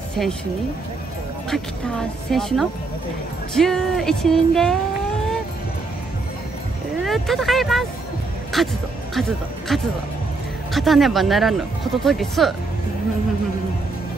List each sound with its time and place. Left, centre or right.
0.2 s speech: centre
1.5 s speech: centre
7.1 s speech: centre
9.7 s speech: centre